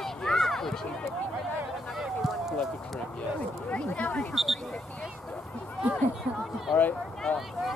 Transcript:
Yes. Friction. Collective trim, yes. All right.